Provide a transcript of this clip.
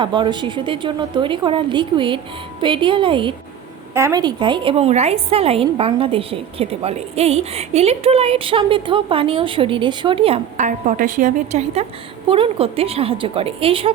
বড় শিশুদের জন্য তৈরি করা লিকুইড পেডিয়ালাইট আমেরিকায় এবং রাইস স্যালাইন বাংলাদেশে খেতে বলে। এই ইলেকট্রোলাইট সমৃদ্ধ পানীয় শরীরে সোডিয়াম আর পটাশিয়ামের চাহিদা পূরণ করতে সাহায্য করে। এইসব।